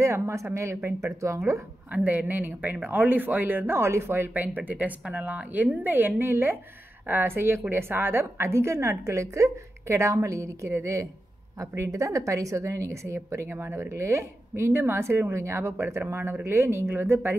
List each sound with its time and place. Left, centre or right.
0.0 s a woman's voice: right
1.9 s speech: right
4.3 s speech: right
9.0 s a woman's voice: right